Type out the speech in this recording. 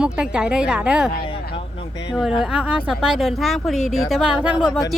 มุกตั้งใจเด้ออีหล่าเด้อ ใช่เขาน้องเต้ โดยเอาสไปเดินทางพอดีดี แต่ว่าทางรถบ่